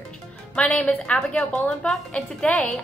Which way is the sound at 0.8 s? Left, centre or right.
Centre.